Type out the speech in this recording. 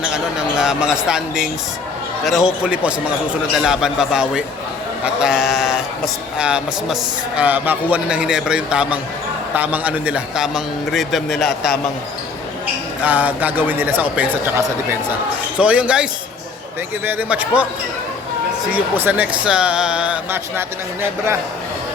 Ng mga standings. Pero hopefully po sa mga susunod na laban babawi at mas makuha na ng Ginebra yung tamang ano nila, tamang rhythm nila at tamang gagawin nila sa opensa at saka sa depensa. So ayun guys, thank you very much po. See you po sa next match natin ng Ginebra.